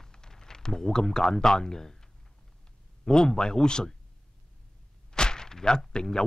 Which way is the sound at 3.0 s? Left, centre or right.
Centre.